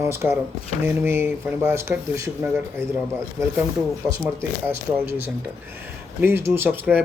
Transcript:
నమస్కారం. నేను మీ Phani Bhaskar, Dilsukh Nagar, Hyderabad. Welcome to Pasumarthi astrology centre. Please do subscribe.